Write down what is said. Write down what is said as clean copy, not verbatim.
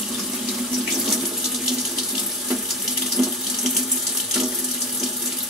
(no speech)